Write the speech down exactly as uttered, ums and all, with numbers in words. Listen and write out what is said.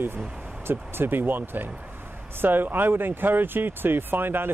To, to be wanting. So I would encourage you to find out.